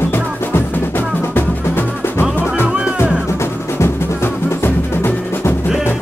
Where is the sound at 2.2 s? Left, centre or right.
Left.